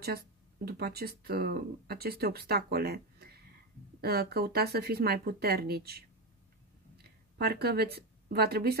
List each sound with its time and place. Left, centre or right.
0.0 s speech: right